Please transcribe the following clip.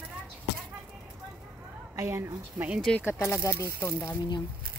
Ayan oh, ma-enjoy ka talaga dito. Ang dami niyang.